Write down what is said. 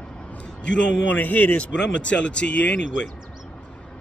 You don't want to hear this, but I'm going to tell it to you anyway.